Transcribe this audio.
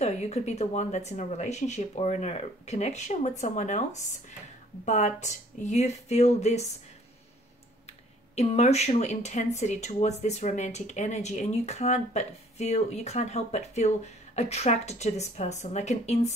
You could be the one that's in a relationship or in a connection with someone else, but you feel this emotional intensity towards this romantic energy, and you can't help but feel attracted to this person, like an